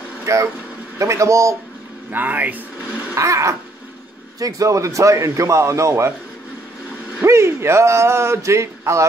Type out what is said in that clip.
Go. Don't hit the wall. Nice. Ah! Jigsaw with the Titan come out of nowhere. Whee! Jeep. Hello.